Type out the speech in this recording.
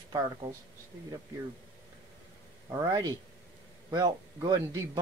Particles. Stick it up your... Alrighty. Well, go ahead and debunk.